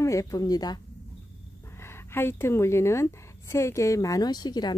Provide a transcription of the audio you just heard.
예쁩니다. 하이트 물리는 3개에 10,000원씩이랍니다.